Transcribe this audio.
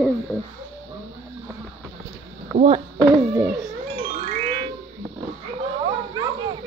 Is this? What is this?